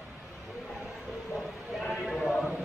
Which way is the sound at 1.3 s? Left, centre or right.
Centre.